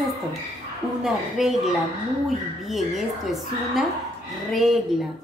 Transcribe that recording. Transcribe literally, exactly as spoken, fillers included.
Esto? Una regla. Muy bien, esto es una regla.